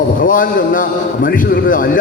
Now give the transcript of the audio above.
ഭഗവാൻ തന്ന മനുഷ്യനിർമ്മിതം.